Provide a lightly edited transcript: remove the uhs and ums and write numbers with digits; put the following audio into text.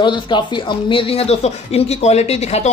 जबरदस्त, काफी अमेजिंग है दोस्तों। इनकी क्वालिटी दिखाता हूँ।